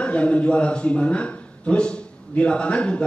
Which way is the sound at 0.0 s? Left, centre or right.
Centre.